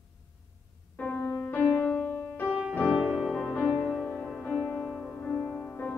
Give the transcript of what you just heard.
(no speech)